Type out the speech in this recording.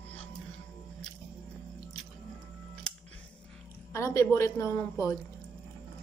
Anong favorite mo mong food?